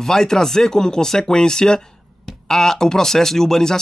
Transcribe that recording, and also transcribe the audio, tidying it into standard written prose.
Vai trazer como consequência o processo de urbanização.